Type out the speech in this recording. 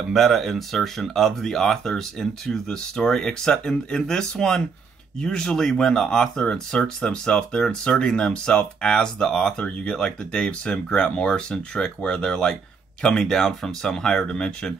Meta insertion of the authors into the story, except in this one, usually when the author inserts themselves, they're inserting themselves as the author. You get like the Dave Sim, Grant Morrison trick where they're like coming down from some higher dimension.